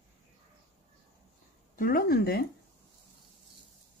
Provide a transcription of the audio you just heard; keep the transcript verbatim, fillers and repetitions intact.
눌렀는데?